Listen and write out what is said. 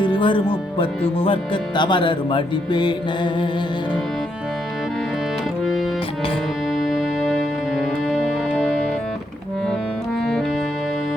இருவர் முப்பத்து முவர்க்கத் தமரர் மடிபேண.